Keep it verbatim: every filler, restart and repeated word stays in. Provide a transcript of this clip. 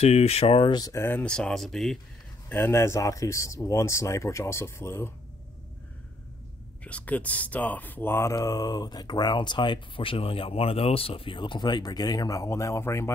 Two Shars and the Sazabi, and that Zaku one sniper, which also flew. Just good stuff. Lotto, that ground type. Fortunately, we only got one of those, so if you're looking for that, you better get in here. I'm not holding that one for anybody.